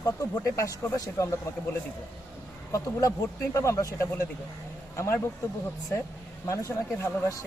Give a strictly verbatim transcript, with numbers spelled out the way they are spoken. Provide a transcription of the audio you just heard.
কত ভোটে পাশ করবে সেটা আমরা তোমাকে বলে দিব, কতগুলা ভোট তুমি পাবো আমরা সেটা বলে দিব। আমার বক্তব্য হচ্ছে, মানুষ আমাকে ভালোবাসে।